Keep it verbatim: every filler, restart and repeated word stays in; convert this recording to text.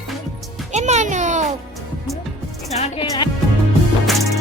એ માનવ.